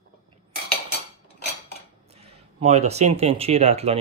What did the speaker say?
Majd a szintén csírátlan.